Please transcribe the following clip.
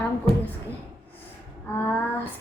আরাম করি আজকে।